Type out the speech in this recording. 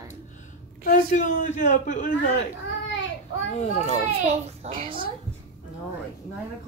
I have to go look it up. It was like, I don't know. 12 o'clock? No, like 9 o'clock.